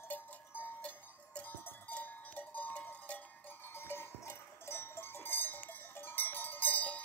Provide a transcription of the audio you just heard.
(no speech)